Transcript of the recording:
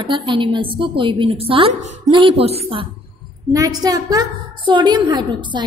Water animals को कोई भी नुकसान नहीं पहुंचता। नेक्स्ट है आपका सोडियम हाइड्रोक्साइड।